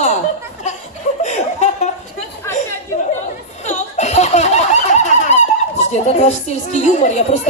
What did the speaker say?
Слушайте, это ваш сельский юмор, я просто.